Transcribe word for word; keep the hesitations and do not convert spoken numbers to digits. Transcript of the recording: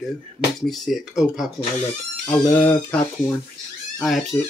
Makes me sick. Oh, popcorn. I love, I love popcorn. I absolutely.